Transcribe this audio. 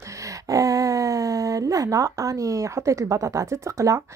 لهنا اني حطيت البطاطا تتقلى.